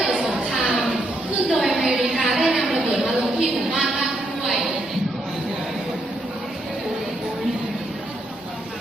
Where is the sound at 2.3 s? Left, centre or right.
Centre.